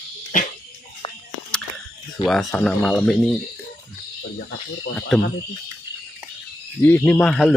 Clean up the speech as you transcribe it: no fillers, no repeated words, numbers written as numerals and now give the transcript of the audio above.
Suasana malam ini adem. Ini mahal.